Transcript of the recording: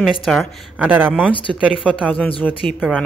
Semester, and that amounts to 34,000 zloty per annum.